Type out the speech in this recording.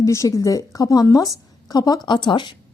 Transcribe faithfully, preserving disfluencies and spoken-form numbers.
Bir şekilde kapanmaz, kapak atar.